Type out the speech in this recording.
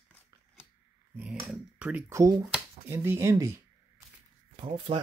And pretty cool. Indy. Paul Flat.